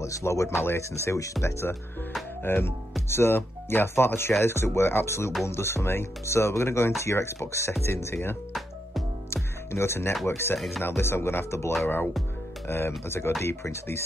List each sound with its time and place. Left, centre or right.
0.0 s speech: left
1.0 s speech: left
1.4 s speech: left
9.3 s music: left
10.2 s speech: left